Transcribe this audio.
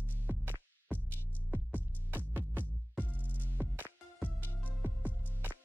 (no speech)